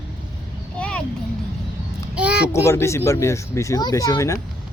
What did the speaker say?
একদিন দুদিন। শুক্রবার বেশি বেশি বেশি হয় না?